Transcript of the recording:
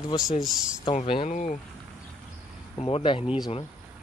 Vocês estão vendo o modernismo, né?